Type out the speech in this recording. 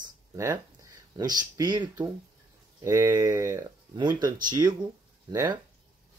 né? Um espírito muito antigo, né?